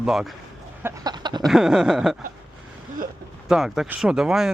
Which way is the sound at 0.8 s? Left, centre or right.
Centre.